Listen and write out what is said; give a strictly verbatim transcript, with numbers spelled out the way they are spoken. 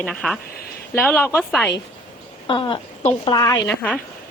นะคะ แล้วเราก็ใส่ เอ่อตรงปลายนะคะ